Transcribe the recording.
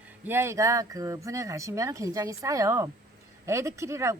이 아이가 그 분에 가시면 굉장히 싸요. 에드킬이라고.